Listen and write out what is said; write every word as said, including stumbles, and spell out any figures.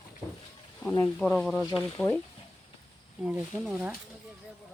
অনেক বড় বড় জলপই। এই দেখুন ওরা।